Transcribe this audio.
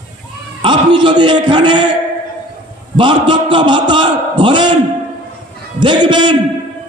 আপনি যদি এখানে বার্ধক্য ভাতা ধরেন, দেখবেন।